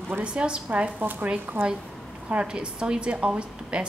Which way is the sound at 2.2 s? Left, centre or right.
Right.